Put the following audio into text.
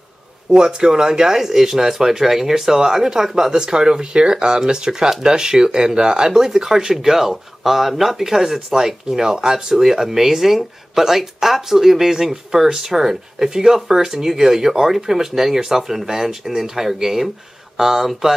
What's going on, guys? Asian Ice White Dragon here. So I'm going to talk about this card over here, Mr. Trap Dustshoot, and I believe the card should go. Not because it's, like, you know, absolutely amazing, but, like, absolutely amazing first turn. If you go first and you go, you're already pretty much netting yourself an advantage in the entire game. But